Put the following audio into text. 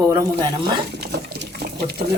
పోలము కానమ్మా కొత్తిమీర.